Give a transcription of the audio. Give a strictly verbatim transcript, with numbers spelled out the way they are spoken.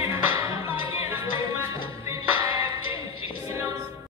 What's wrong with this one?